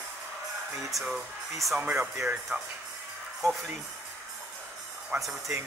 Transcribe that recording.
me to be somewhere up there at the top. Hopefully, once everything